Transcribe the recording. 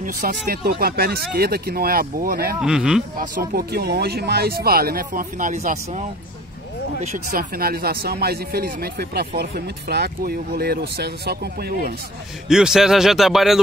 O Santos tentou com a perna esquerda, que não é a boa, né? Passou um pouquinho longe, mas vale, né? Foi uma finalização. Não deixa de ser uma finalização, mas infelizmente foi para fora, foi muito fraco e o goleiro César só acompanhou o lance. E o César já trabalha no